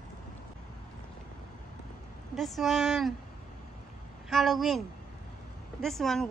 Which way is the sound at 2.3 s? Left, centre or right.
Centre.